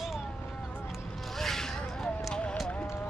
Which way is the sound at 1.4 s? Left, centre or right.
Centre.